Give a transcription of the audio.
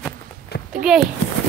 Okay.